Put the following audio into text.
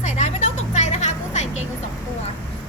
ใส่ได้ไม่ต้องตกใจนะคะกูใส่กางเกงอยู่สองตัว